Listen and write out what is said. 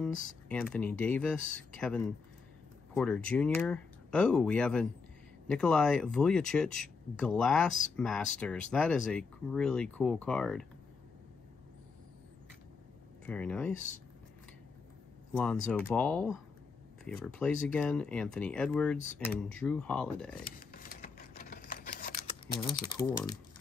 Anthony Davis, Kevin Porter Jr. Oh, we have a Nikolai Vujacic Glass Masters. That is a really cool card. Very nice. Lonzo Ball, if he ever plays again. Anthony Edwards and Jrue Holiday. Yeah, that's a cool one.